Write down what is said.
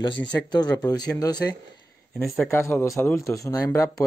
Los insectos reproduciéndose, en este caso dos adultos, una hembra.